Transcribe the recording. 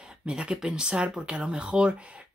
Me da que pensar porque a lo mejor.